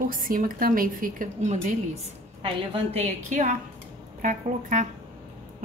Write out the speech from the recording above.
Por cima, que também fica uma delícia. Aí levantei aqui, ó, pra colocar.